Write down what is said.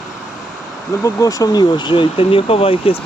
No bo głoszą miłość, że ten Jehowa ich jest.